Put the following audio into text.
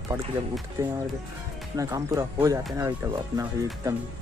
पढ़ के जब उठते हैं और जब अपना काम पूरा हो जाता है ना भाई, तब अपना भाई एकदम।